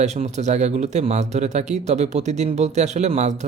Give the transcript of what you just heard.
এই সমস্ত জায়গাগুলোতে মাছ ধরে থাকি। তবে প্রতিদিন বলতে আসলে মাছ।